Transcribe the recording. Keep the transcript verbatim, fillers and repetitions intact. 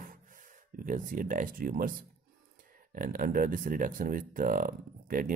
You can see a diastereomers, and under this reduction with uh, palladium.